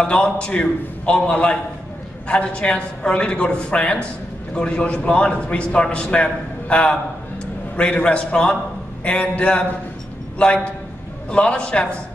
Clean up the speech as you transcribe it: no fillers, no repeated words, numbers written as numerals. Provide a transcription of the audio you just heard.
Held on to all my life. I had a chance early to go to France, to go to Georges Blanc, a 3-star Michelin rated restaurant. And like a lot of chefs,